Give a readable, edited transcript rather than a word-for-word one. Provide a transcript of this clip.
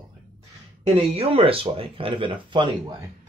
In a humorous way, kind of in a funny way,